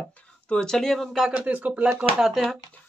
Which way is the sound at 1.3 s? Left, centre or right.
Centre.